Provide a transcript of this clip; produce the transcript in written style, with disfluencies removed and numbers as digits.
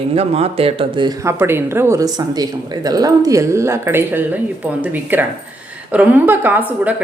எங்கம்மா தேடுறது அப்படின்ற ஒரு சந்தேகம் வரும். இதெல்லாம் வந்து எல்லா கடைகளிலும் இப்போ வந்து விற்கிறாங்க. ரொம்ப காசு கூட.